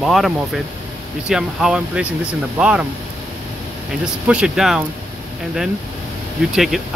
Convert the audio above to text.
Bottom of it. You see how I'm placing this in the bottom, and just push it down, and then you take it.